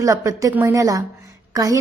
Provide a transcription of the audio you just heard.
प्रत्येक महिन्याला काही.